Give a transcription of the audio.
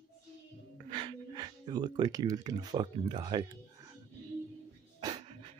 It looked like he was gonna fucking die.